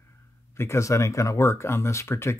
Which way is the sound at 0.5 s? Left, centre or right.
Left.